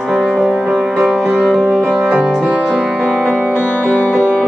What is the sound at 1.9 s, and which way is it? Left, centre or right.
Music, centre.